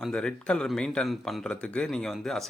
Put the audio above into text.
அந்த red colour maintain பண்ணுறதுக்கு நீங்கள் வந்து